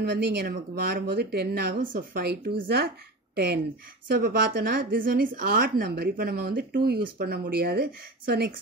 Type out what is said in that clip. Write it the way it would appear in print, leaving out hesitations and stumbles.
வந்து இங்கே நமக்கு மாறும்போது 10 ஆகும். So 5 2s are 10. So இப்போ பார்த்தோன்னா this one is odd number. இப்போ நம்ம வந்து 2 யூஸ் பண்ண முடியாது. So next.